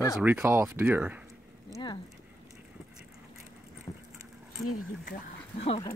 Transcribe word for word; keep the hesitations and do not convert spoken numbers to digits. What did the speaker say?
That's a recall of deer. Yeah. Here you go. Oh,